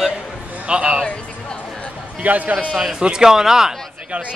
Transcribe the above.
Uh-oh. You guys got to sign. So what's going on?